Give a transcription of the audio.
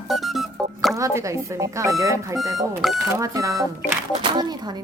강아지가 있으니까 여행 갈 때도 강아지랑 편히 다니는.